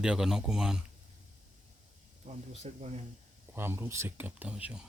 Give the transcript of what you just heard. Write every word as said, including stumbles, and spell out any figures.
เดียวกับน้องกุมาร ความรู้สึกว่าไง ความรู้สึกกับท่านผู้ชม